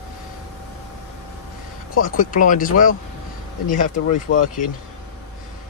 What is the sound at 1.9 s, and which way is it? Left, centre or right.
Speech, left.